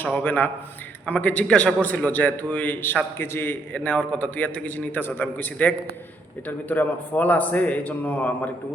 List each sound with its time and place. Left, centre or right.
0.0 s a man's voice: left
3.8 s a man's voice: left